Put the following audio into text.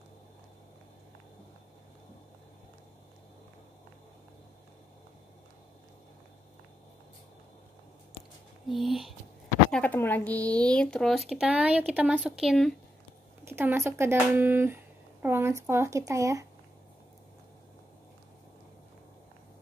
Nih, kita ketemu lagi. Terus yuk kita masuk ke dalam ruangan sekolah kita ya.